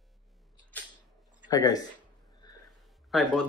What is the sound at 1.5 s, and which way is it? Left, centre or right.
Speech, centre.